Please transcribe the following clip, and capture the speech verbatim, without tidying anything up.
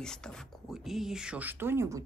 Выставку и еще что-нибудь.